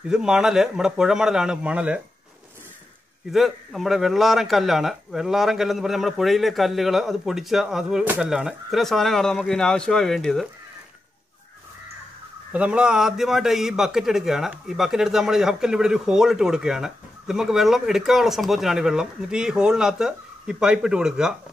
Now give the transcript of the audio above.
ഇത് മണൽ, നമ്മുടെ പുഴമണലാണ് മണൽ. ഇത് നമ്മുടെ വെള്ളാരം കല്ലാണ്. വെള്ളാരം കല്ലെന്ന് പറഞ്ഞാൽ നമ്മുടെ പുഴയിലെ കല്ലുകൾ അത് പൊടിച്ച അത് കല്ലാണ്. ഇത്രയും സാധനങ്ങളാണ് നമുക്ക് ഇതിനാവശ്യമായി വേണ്ടിയത്. അപ്പോൾ നമ്മൾ ആദ്യമായിട്ട് ഈ ബക്കറ്റ് എടുക്കുകയാണ്. ഈ ബക്കറ്റ് എടുത്ത് നമ്മൾ ബക്കറ്റിൽ ഇവിടെ ഒരു ഹോൾ ഇട്ട് കൊടുക്കുകയാണ്. ഇത് നമുക്ക് വെള്ളം എടുക്കാനുള്ള സംഭവത്തിനാണ് ഈ വെള്ളം. എന്നിട്ട് ഈ ഹോളിനകത്ത് ഈ പൈപ്പ് ഇട്ട് കൊടുക്കുക.